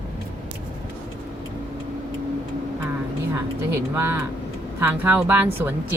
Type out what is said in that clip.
นี่ค่ะ จะเห็นว่าทางเข้าบ้านสวนจิต